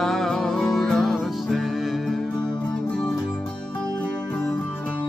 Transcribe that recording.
A sail.